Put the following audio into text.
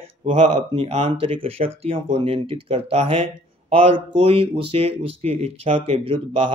वह अपनी आंतरिक शक्तियों को नियंत्रित करता है और कोई उसे उसकी इच्छा के विरुद्ध बाहर।